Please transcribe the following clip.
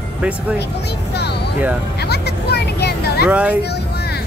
Basically? I believe so. Yeah. I want the corn again, though. That's what I really want.